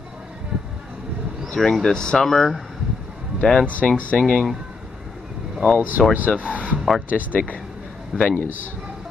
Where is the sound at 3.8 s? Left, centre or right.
Left.